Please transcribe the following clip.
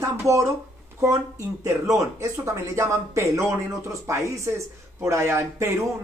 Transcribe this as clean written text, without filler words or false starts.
Tamboro con interlón. Esto también le llaman pelón en otros países, por allá en Perú.